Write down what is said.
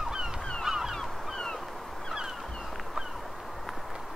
(no speech)